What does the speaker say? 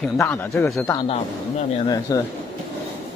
挺大的，这个是大大棚，那边呢是。